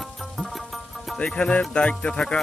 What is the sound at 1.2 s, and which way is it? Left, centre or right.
Speech, left.